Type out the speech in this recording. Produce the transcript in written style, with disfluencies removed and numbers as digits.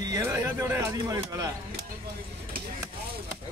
எல்லாத்தையும் விட அதிகமாக இருக்கு விலை.